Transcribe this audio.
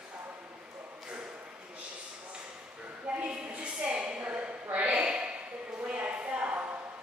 Probably in the book. Good. He was just Good. Yeah, I mean, I'm just saying, you know, Right? that the way I fell.